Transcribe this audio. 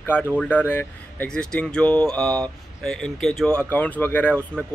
Card holder है, existing जो इनके जो अकाउंट्स वगैरह है उसमें।